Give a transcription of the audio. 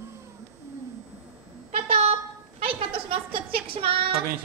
カット。はい、カットします。チェックします。確認。